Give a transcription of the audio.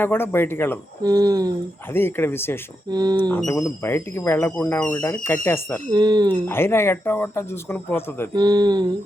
కూడా బయటికి వెళ్ళదు. అది ఇక్కడ విశేషం. అంతకుముందు బయటికి వెళ్లకుండా ఉండడానికి కట్టేస్తారు, అయినా ఎట్టా ఒట్టా చూసుకుని పోతుంది అది.